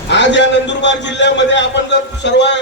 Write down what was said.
आज या नंदुरबार जिल्ह्यामध्ये आपण जर सर्व